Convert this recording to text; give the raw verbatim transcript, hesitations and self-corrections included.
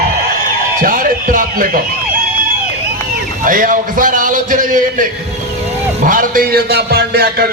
చారిత్రాత్మకం. అయ్యా, ఒకసారి ఆలోచన చేయండి. భారతీయ జనతా పార్టీ అక్కడ.